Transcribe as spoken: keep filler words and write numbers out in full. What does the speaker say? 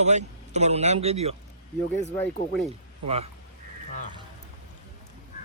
ભાઈ, તમારું નામ કહી દો. યોગેશભાઈ કોકણી. વાહ. હા.